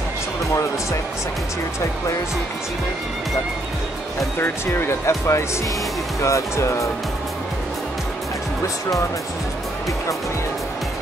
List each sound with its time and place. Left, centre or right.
4.4 s speech: left